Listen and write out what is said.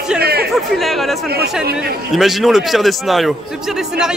Il y a le Front Populaire la semaine prochaine. Mais Imaginons le pire des scénarios. Le pire des scénarios.